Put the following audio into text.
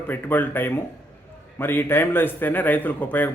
పెట్టుబడుల టైము. మరి ఈ టైంలో ఇస్తేనే రైతులకు ఉపయోగ.